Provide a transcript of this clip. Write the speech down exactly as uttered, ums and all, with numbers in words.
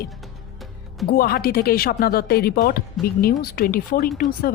Guwahati থেকে স্বপ্না দত্তের report, Big News twenty four into seven.